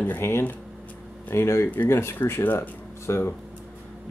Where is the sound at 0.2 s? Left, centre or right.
Left.